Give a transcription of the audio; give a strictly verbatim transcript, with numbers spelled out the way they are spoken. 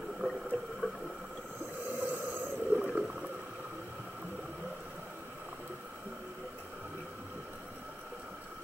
(no speech)